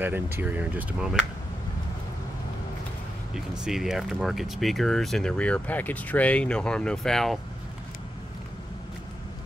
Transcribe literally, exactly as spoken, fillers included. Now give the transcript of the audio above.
That interior in just a moment. You can see the aftermarket speakers in the rear package tray. No harm, no foul.